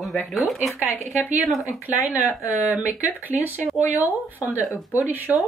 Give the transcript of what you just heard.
Weg doe. Even kijken, ik heb hier nog een kleine make-up cleansing oil van de Body Shop.